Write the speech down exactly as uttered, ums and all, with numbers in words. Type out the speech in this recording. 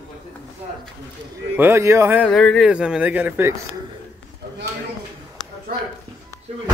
Well, you all have, there it is. I mean, they got it fixed. No, you don't. I tried. See, we.